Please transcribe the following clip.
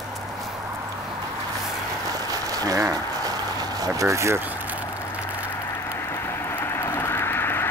Yeah, I bear gifts.